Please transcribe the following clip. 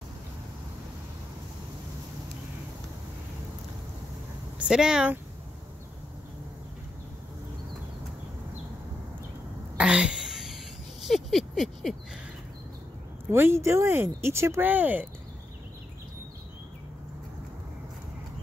Sit down. What are you doing? Eat your bread.